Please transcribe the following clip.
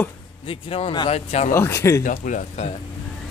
Daj, gremo nazaj tja, no. Okej. Tja pogledat, kaj je.